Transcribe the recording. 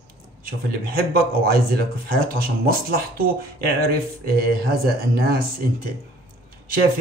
شوف اللي بيحبك أو عايز لك في حياته عشان مصلحته، اعرف هذا الناس انت شايف.